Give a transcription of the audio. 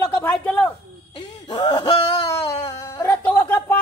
लऽ के भागि गेलो। अरे तो ओकरा।